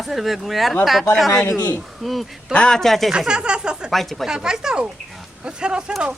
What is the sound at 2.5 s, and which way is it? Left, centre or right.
Speech, left.